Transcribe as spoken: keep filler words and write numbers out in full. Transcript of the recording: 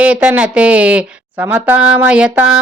చేతనతే సమతామయతా.